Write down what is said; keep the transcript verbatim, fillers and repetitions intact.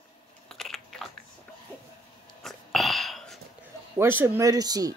Where's her murder seat?